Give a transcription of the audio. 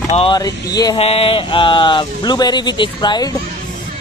और ये है ब्लूबेरी विद स्प्राइट।